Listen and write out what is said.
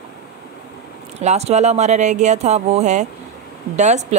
Last वाला हमारा रह गया था, वो है डज।